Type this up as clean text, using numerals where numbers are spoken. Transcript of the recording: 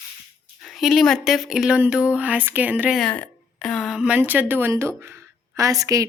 ಇಲ್ಲಿ ಮತ್ತೆ ಇಲ್ಲೊಂದು ಹಾಸಿಗೆ, ಅಂದರೆ ಮಂಚದ್ದು ಒಂದು ಹಾಸಿಗೆ.